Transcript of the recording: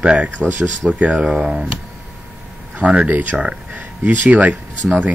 Back, let's just look at 100-day chart. You see, like, it's nothing.